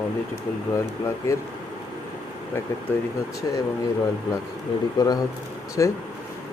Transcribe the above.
কোয়ালিটিফুল royal প্লাকের packet তৈরি হচ্ছে এবং এই royal pluck ready করা হচ্ছে।